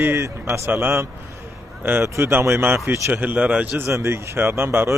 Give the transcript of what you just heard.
مثلا توی دمای منفی 40 درجه زندگی کردن.